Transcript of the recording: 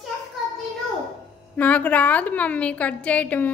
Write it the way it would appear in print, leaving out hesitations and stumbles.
నాకు రాదు mummy cut చేయటము.